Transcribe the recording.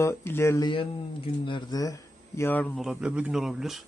İlerleyen günlerde, yarın olabilir, öbür gün olabilir.